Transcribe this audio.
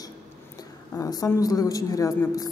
Санузлы очень грязные.